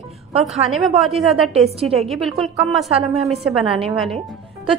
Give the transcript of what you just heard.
और खाने में बहुत ही ज़्यादा टेस्टी रहेगी। बिल्कुल कम मसालों में हम इसे बनाने वाले। तो